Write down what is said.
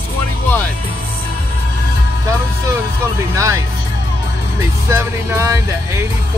21. Coming soon. It's going to be nice. It's going to be 79 to 84.